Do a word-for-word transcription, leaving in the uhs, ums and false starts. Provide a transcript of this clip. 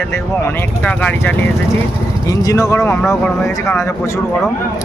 দেখবো অনেকটা গাড়ি চালিয়ে এসেছি, ইঞ্জিনও গরম, আমরাও গরম হয়ে গেছি, কারণ আজ প্রচুর গরম।